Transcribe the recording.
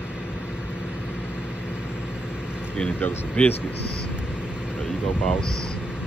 Getting the some biscuits. There you go, boss.